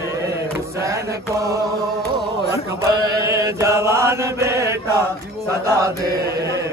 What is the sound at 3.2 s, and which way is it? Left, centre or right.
Chant, centre.